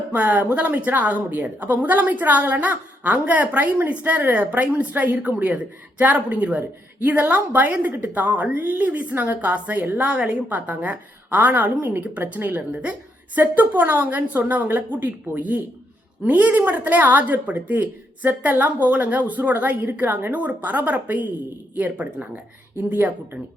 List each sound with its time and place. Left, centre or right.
0.1 s a woman's voice: right